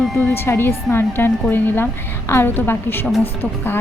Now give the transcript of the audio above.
টুল ছাড়িয়ে স্নান টান করে নিলাম। আরও তো বাকি সমস্ত কাজ।